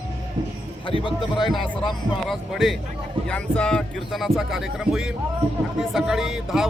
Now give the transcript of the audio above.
हरिभक्तपरायण आसाराम महाराज बडे यांचा कीर्तनाचा कार्यक्रम होईल. अगदी सकाळी 10.